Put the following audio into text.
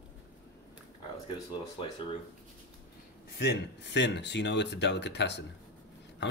All right, let's give this a little slice-a-roo. Thin, thin, so you know it's a delicatessen. How